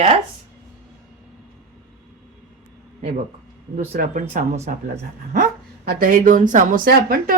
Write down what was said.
Gas. हे बघ, दुसरा पण सामोसा आपला झाला. हा, आता हे दोन सामोसे आपण.